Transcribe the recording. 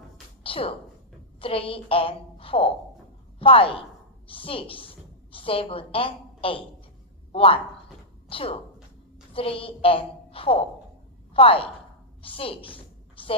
2, 3 and 4, 5, 6, 7 and 8. 1, 2, 3 and 4, 5, 6,